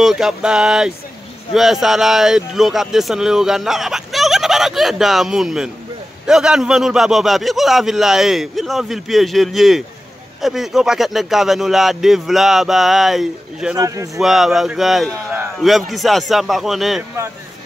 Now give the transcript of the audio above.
K ap bay. Jwè sa la e dlo k ap desann Leyogàn la. Leyogàn nan pa nan griyen dan a moun menn. Leyogàn vann ou l pa ba w papye. Konsa vil la ye. Vil la yon vil pyeje l ye. Epi gen yon pakèt nèg k avè nou la, Dave la, bagay, jèn o pouvwa, bagay. Rèv ki sa sa, m pa konnen.